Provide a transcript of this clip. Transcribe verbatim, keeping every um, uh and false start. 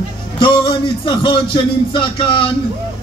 דור הניצחון שנמצא כאן.